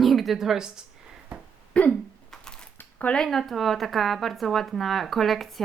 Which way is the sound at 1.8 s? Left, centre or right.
Left.